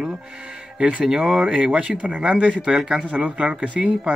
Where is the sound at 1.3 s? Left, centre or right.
Right.